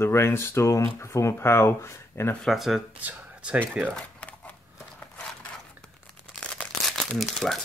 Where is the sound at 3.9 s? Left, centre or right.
Centre.